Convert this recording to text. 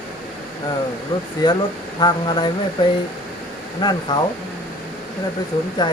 เออรถเสียรถพังอะไรไม่ไปนั่นเขา ไม่ได้ไปสนใจ